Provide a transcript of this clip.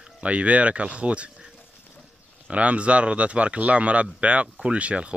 الله يبارك الخوت، راه مزرده تبارك الله، مربعه كلشي الخوت.